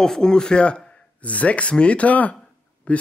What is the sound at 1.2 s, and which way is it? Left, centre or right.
Speech, left.